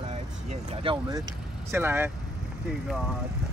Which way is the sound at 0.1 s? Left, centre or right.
Centre.